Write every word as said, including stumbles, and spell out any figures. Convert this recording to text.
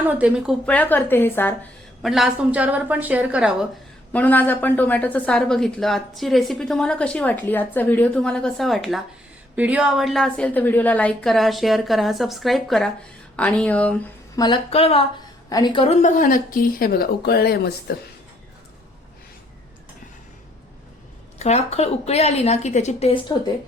होते. मी खूप वेळा करते हे सार, म्हटलं आज तुमच्याबरोबर पण शेअर करावं म्हणून आज आपण टोमॅटोचं सार बघितलं. आजची रेसिपी तुम्हाला कशी वाटली, आजचा व्हिडिओ तुम्हाला कसा वाटला? व्हिडिओ आवडला असेल तर व्हिडिओला लाईक करा, शेअर करा, सबस्क्राईब करा आणि मला कळवा आणि करून बघा नक्की. हे बघा उकळलंय मस्त, खळाखळ उकळी आली ना की त्याची टेस्ट होते.